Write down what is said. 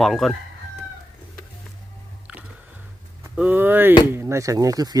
ของก่อน เอ้ยนายช่างเนี่ยคือฝี